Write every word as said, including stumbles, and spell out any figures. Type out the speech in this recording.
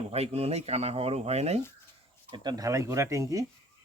ভয় কোনো নেই, কানা হওয়ারও ভয় নাই। একটা ঢালাই করা ট্যাঙ্কি।